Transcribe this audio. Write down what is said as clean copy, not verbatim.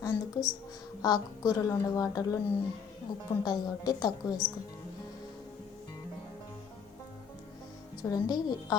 అందుకు ఆకుకూరలు ఉండే వాటర్లో ఉప్పు ఉంటుంది కాబట్టి తక్కువ వేసుకోండి. చూడండి.